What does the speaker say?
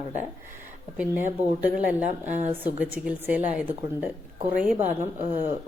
അവിടെ. പിന്നെ ബോട്ടുകളെല്ലാം സുഖചികിത്സയിലായതുകൊണ്ട് കുറേ ഭാഗം.